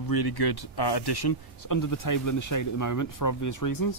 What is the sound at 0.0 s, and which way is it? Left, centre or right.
Speech, left.